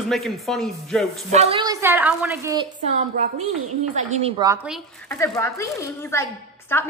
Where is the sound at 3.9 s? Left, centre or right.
Centre.